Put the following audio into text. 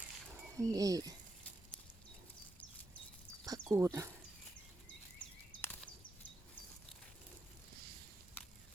นี่ผักกูด